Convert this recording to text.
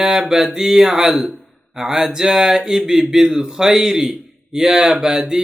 বাদিআল আজাইবি বিল খাইরি, ইয়া।